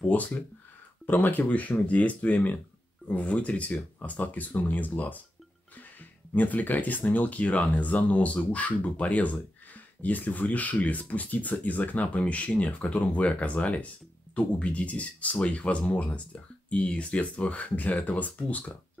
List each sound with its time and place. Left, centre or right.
0.0 s speech: left
6.3 s speech: left